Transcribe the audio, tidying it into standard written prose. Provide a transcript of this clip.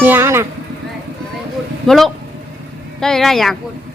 มีหยังอะนะ บ่ลูก เจ้าอยากได้หยัง